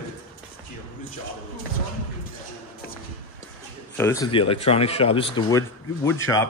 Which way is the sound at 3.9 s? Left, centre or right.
Centre.